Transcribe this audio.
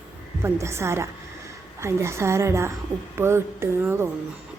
പഞ്ചസാര ഇടുക. ഉപ്പ് ഇട്ടെന്ന് തോന്നുന്നു.